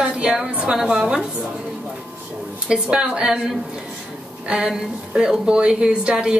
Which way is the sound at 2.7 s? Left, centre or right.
Centre.